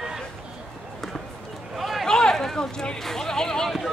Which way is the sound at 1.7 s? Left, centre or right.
Centre.